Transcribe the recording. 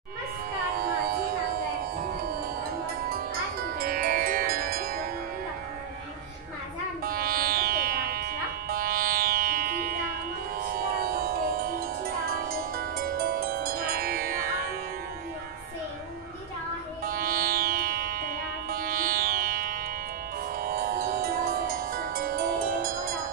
नमस्कार, माझे नाव गायत्री हनुमंत. आज मी तुम्हाला श्रीरामाचे श्लोक म्हणून दाखवणार आहे. माझा अनुक्रमांक 13-18. मुखी राम श्राम तेथीची आहे, सभाविन आनंद सेवून राहे, तया.